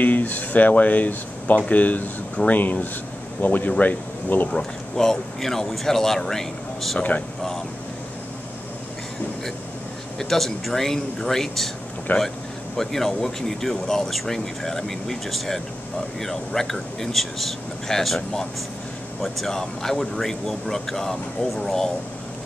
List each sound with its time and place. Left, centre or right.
0.0 s speech: left
4.5 s speech: centre
7.0 s speech: left
10.1 s speech: centre
12.1 s speech: left
12.7 s speech: centre